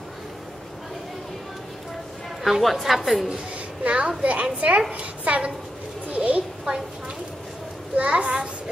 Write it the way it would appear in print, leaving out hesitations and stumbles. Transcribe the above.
And what's happened? Now the answer 78.5 plus.